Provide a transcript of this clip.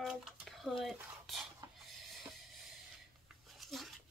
I'll put.